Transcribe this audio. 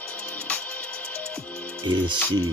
AC。